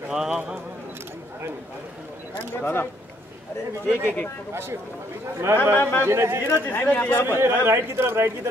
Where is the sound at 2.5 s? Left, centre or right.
Left.